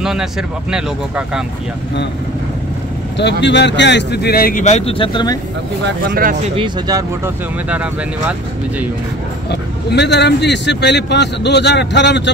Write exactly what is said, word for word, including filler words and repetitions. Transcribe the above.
उन्होंने सिर्फ अपने लोगों का काम किया। हाँ। तो अब की बार क्या स्थिति रहेगी बायतू क्षेत्र में? अब की बार पंद्रह से बीस हजार वोटों से उम्मेदाराम बेनीवाल विजयी होंगे। उम्मेदाराम जी, इससे पहले पाँच दो हजार अठारह में।